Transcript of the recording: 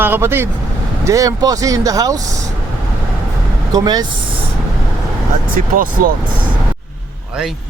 Mga kapatid, JM Posse in the house. Comes at si Poslots. Okay.